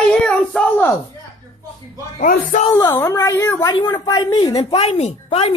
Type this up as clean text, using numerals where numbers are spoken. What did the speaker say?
Here, I'm solo. I'm solo. I'm right here. Why do you want to fight me? Then fight me. Fight me.